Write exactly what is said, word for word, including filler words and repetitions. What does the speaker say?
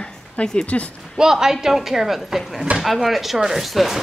Like it just... Well, I don't care about the thickness. I want it shorter so